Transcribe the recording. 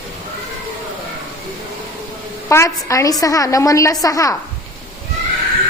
5 आणि 6, नमनला 6.